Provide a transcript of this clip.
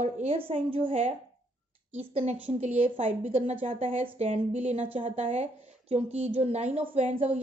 और air sign जो है इस कनेक्शन के लिए फाइट भी करना चाहता है, स्टैंड भी लेना चाहता है, क्योंकि जो nine of wands है वो।